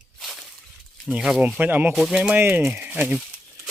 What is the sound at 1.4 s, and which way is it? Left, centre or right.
Speech, centre.